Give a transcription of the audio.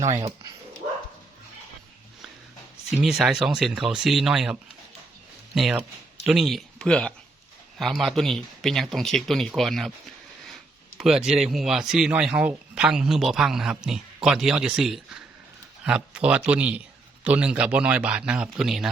นอยครับ สิมีสายสองเส้นเขา solenoid ครับ นี่ครับ ตัวนี้เพื่อ ถามว่าตัวนี้เป็นอย่างต้องเช็คตัวนี้ก่อนนะครับ เพื่อจะได้รู้ว่า solenoid เฮาพังหรือบ่พังนะครับ นี่ก่อนที่เราจะซื้อ ครับ เพราะว่าตัวนี้ตัวหนึ่งกับบ่น้อยบาทนะครับ ตัวนี้นะ